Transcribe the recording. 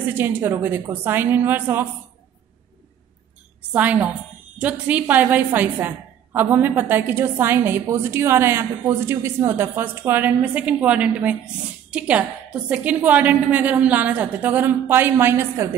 से चेंज करोगे, देखो sine inverse of sine of जो 3 pi by 5 है, अब हमें पता है कि जो साइन है ये पॉजिटिव आ रहा है, यहाँ पे पॉजिटिव किस में होता है, फर्स्ट क्वाड्रेंट में, सेकंड क्वाड्रेंट में, ठीक है। तो सेकंड क्वाड्रेंट में अगर हम लाना चाहते हैं तो अगर हम पाई माइनस कर दें।